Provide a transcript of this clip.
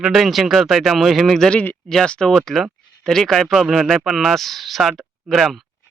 Drenching करताय, त्यामुळे humic जरी जास्त ओतलं तरी काय प्रॉब्लेम येत नाही. 50-60 ग्रॅम.